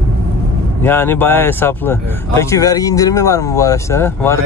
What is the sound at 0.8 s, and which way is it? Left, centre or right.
Speech, centre.